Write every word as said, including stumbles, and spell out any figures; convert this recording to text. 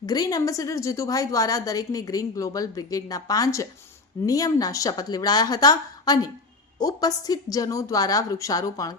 Green ambassador Jitubhai દ્વારા દરેકને green global બ્રિગેડના પાંચ નિયમના શપથ લેવડાયા હતા અને ઉપસ્થિત જનો દ્વારા વૃક્ષારોપણ.